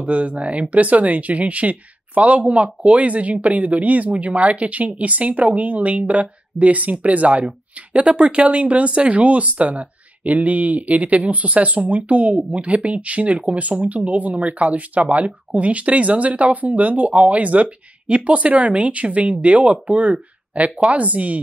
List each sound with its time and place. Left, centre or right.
0.0 s speech: right